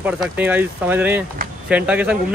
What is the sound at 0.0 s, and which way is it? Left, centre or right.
A man's voice, centre.